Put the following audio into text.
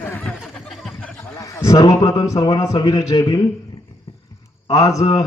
सर्वप्रथम सर्वांना सविनय जय भीम. आज.